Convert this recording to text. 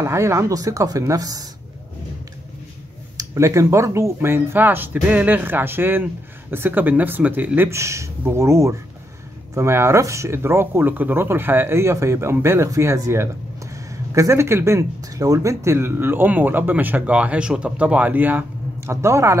العيل عنده ثقة في النفس، ولكن برضو ما ينفعش تبالغ عشان الثقة بالنفس ما تقلبش بغرور، فما يعرفش إدراكه لقدراته الحقيقية فيبقى مبالغ فيها زيادة. كذلك البنت، لو البنت الأم والأب ما شجعوهاش وطبطبوا عليها هتدور على.